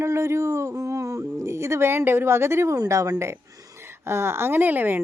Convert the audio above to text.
ഉള്ളൊരു ഇത് വേണ്ടേ, ഒരു വകതിരിവ് ഉണ്ടാവണ്ടേ? അങ്ങനെയല്ലേ വേണ്ടത്?